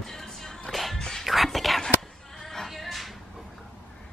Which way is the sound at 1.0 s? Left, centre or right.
Centre.